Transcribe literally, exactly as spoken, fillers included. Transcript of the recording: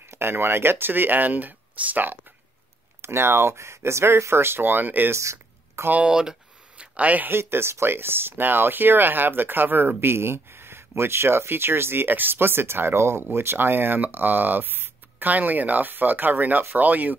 And when I get to the end, stop. Now, this very first one is called I Hate This Place. Now, here I have the cover B, which uh, features the explicit title, which I am uh, kindly enough uh, covering up for all you